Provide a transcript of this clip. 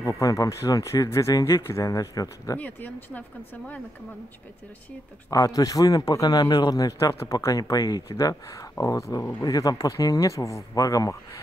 Буквально, по сезон через 2-3 недельки, да, начнется, да? Нет, я начинаю в конце мая на командном чемпионате России, так что... А, то есть вы пока на международные старты пока не поедете, да? А вот, или там просто нет в программах?